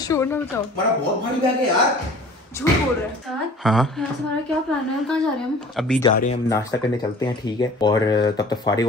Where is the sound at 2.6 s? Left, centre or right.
Centre.